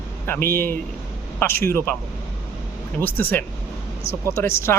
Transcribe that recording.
আমি 500 ইউরো পাবো, মানে বুঝতেছেন? সো কতটা।